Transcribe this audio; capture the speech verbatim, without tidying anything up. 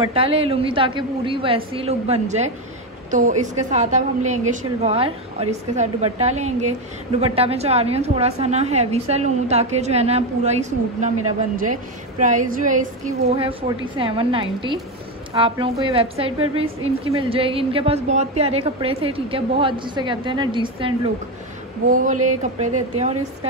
दुपट्टा ले लूँगी ताकि पूरी वैसी लुक बन जाए। तो इसके साथ अब हम लेंगे शलवार और इसके साथ दुपट्टा लेंगे। दुपट्टा मैं चाह रही हूँ थोड़ा सा ना हैवी सा लूँ ताकि जो है ना पूरा ही सूट ना मेरा बन जाए। प्राइस जो है इसकी वो है forty seven ninety. आप लोगों को ये वेबसाइट पर भी इनकी मिल जाएगी। इनके पास बहुत प्यारे कपड़े थे, ठीक है, बहुत जिसे कहते हैं ना डिसेंट लुक, वो वाले कपड़े देते हैं। और इसका।